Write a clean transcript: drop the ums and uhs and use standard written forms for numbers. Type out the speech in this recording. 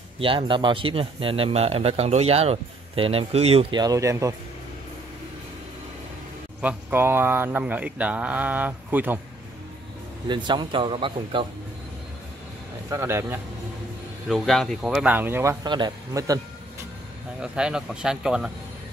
Giá em đã bao ship nha, nên em đã cân đối giá rồi. Thì anh em cứ yêu thì alo cho em thôi. Vâng, con 5000X đã khui thùng lên sóng cho các bác cùng câu. Đấy, rất là đẹp nha. Rượu gan thì khỏi phải bàn luôn nha các bác, rất là đẹp, mới tinh. Đấy, có thấy nó còn sáng tròn nè.